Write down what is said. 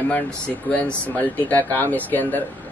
Diamond sequence multi का काम इसके अंदर।